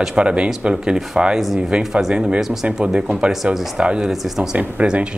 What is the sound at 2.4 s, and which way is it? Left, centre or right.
Speech, centre.